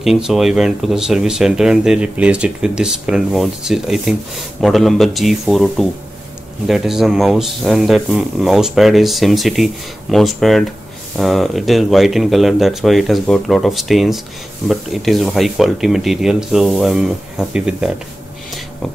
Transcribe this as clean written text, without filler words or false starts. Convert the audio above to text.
So I went to the service center and they replaced it with this current mouse. This is, I think, model number G402. That is the mouse, and that mouse pad is SimCity mouse pad. It is white in color, that's why it has got lot of stains, but it is high quality material, so I'm happy with that.